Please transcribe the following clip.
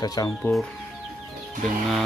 Kita campur dengan.